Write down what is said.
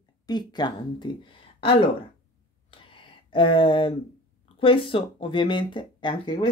piccanti. Allora, questo ovviamente è anche questo.